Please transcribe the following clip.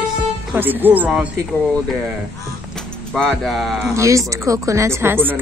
So they go around, take all the bad used coconut husk.